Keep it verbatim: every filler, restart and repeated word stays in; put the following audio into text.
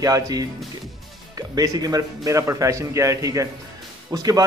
क्या चीज़, बेसिकली मेरा, मेरा प्रोफेशन क्या है, ठीक है। उसके बाद।